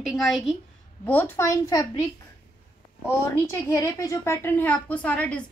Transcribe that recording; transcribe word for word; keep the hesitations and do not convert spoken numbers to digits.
आएगी, बहुत fine fabric. और नीचे घेरे पे जो पैटर्न है आपको सारा।